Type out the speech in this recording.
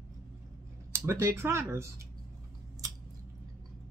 But they trotters.